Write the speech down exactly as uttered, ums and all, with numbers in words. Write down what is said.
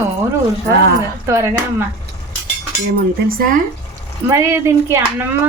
నోరు ఊరిపోతుంది. త్వరగా అమ్మా. ఏముంది తెలుసా? మరి దీనికి అన్నం.